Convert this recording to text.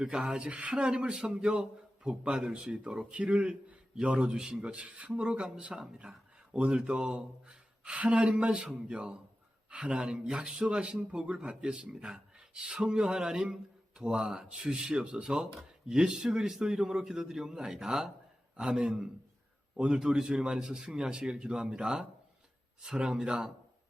끝까지 하나님을 섬겨 복받을 수 있도록 길을 열어주신 것 참으로 감사합니다. 오늘도 하나님만 섬겨 하나님 약속하신 복을 받겠습니다. 성령 하나님 도와주시옵소서. 예수 그리스도 이름으로 기도드리옵나이다. 아멘. 오늘도 우리 주님 안에서 승리하시길 기도합니다. 사랑합니다.